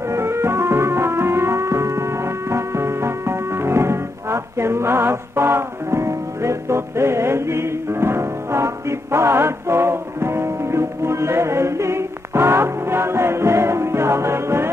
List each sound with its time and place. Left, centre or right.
0.1 s music: right